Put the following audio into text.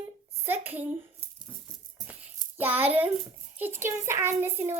Sakın. Yarın hiç kimse annesini